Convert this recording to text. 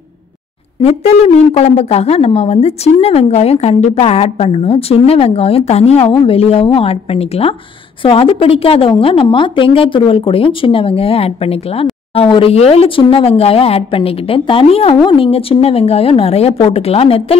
நெத்தலி மீன் குழம்புக்காக நம்ம வந்து சின்ன வெங்காயம் கண்டிப்பாக ஆட் பண்ணணும். சின்ன வெங்காயம் தனியாகவும் வெளியாகவும் ஆட் பண்ணிக்கலாம். ஸோ அது பிடிக்காதவங்க நம்ம தேங்காய் துருவல் கூடயும் சின்ன வெங்காயம் ஆட் பண்ணிக்கலாம். நான் ஒரு 7 சின்ன வெங்காயம் ஆட் பண்ணிக்கிட்டேன். தனியாகவும் நீங்கள் சின்ன வெங்காயம் நிறைய போட்டுக்கலாம். நெத்தலி.